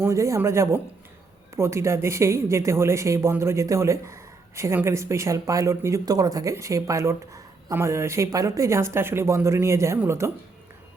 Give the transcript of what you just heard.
অনুযায়ী আমরা যাব। প্রতিটা দেশেই যেতে হলে, সেই বন্দরে যেতে হলে সেখানকার স্পেশাল পাইলট নিযুক্ত করা থাকে। সেই পাইলটটাই জাহাজটা আসলে বন্দরে নিয়ে যায় মূলত।